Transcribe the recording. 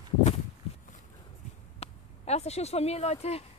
Erster Schuss von mir, Leute.